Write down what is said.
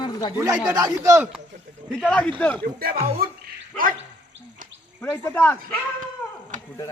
पुढे इथं टाक, इथं इथं टाक, इथं पुढे इथं टाक.